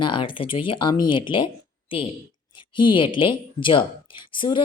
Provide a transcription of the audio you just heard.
અર્થ જોઈએ. અમી એટલે તે, હી એટલે જ. સુર.